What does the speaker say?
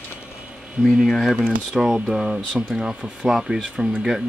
Meaning I haven't installed something off of floppies from the get-go.